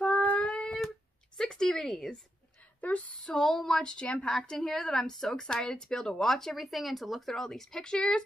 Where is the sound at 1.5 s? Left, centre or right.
Centre.